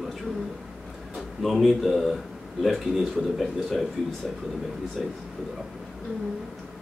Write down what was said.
Much further. Normally the left kidney is further back, that's why I feel this side further back, this side is further up.